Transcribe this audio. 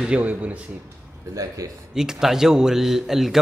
جو يا أبو نسيم. بالله كيف؟ يقطع جو.